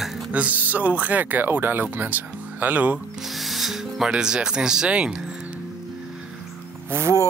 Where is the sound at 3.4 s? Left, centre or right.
Centre.